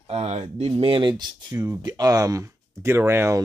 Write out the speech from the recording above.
Did manage to get around.